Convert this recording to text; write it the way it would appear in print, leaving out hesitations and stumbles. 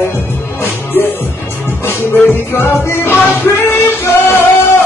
Yeah. So baby, come be my dream girl.